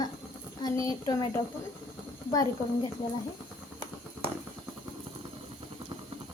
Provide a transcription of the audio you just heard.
आणि टोमॅटो आपण बारीक करून घेतलेला आहे.